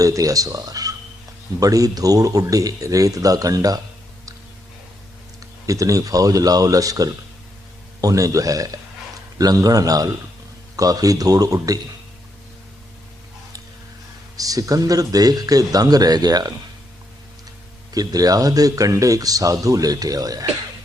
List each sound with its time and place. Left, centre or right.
0.0 s speech: right
5.6 s speech: right
14.3 s speech: right
17.9 s speech: right